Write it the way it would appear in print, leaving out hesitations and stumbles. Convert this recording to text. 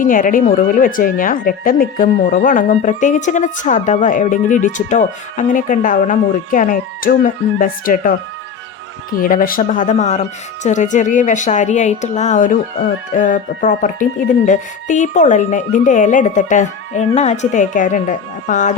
ഞെരടി മുറിവിൽ വെച്ച് കഴിഞ്ഞാൽ രക്തം നിൽക്കും, മുറിവുണങ്ങും. പ്രത്യേകിച്ച് ഇങ്ങനെ ചതവ് എവിടെയെങ്കിലും ഇടിച്ചിട്ടോ അങ്ങനെയൊക്കെ ഉണ്ടാവണ മുറിക്കാണ് ഏറ്റവും ബെസ്റ്റ് കേട്ടോ. കീടവിഷബാധ മാറും. ചെറിയ ചെറിയ വിഷാരിയായിട്ടുള്ള ആ ഒരു പ്രോപ്പർട്ടിയും ഇതിനുണ്ട്. തീപ്പൊള്ളലിന് ഇതിൻ്റെ ഇല എടുത്തിട്ട് എണ്ണ ആച്ചി തേക്കാറുണ്ട്. പാട.